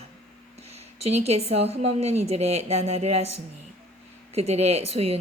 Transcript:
주님께서 흠없는 이들의 나날을 아시니 그들의 소유는.